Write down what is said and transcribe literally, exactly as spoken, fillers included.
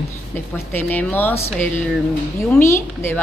Después tenemos el Biumi de